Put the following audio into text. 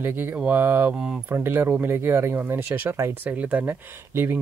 ഫ്രണ്ടിലെ റൂമിലേക്ക് ഇറങ്ങി വന്നതിന് ശേഷം റൈറ്റ് സൈഡിൽ തന്നെ ലിവിങ്.